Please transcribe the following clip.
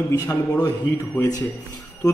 বিশাল বড় হিট হয়েছে। তো।